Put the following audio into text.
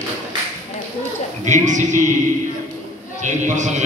Green city chairperson.